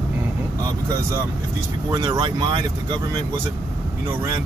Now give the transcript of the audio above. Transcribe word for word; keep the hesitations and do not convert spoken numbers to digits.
Mm-hmm. Uh, because um, if these people were in their right mind, if the government wasn't, you know, ran.